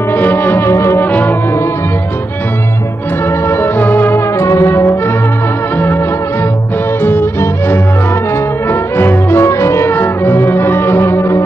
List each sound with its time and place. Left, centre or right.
0.1 s music: left
0.7 s brass instrument: left
1.0 s music: left
3.3 s music: left
4.4 s brass instrument: left
5.8 s music: left
9.8 s music: left